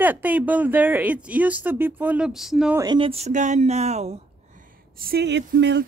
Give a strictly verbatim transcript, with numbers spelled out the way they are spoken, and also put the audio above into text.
That table there, it used to be full of snow and it's gone now. See, it melted.